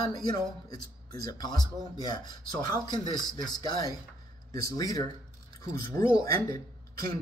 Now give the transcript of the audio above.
You know, is it possible? Yeah. So how can this guy, this leader, whose rule ended, came